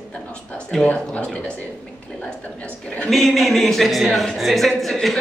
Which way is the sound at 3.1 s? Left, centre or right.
Centre.